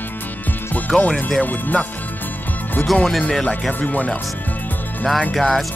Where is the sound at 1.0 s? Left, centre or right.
Left.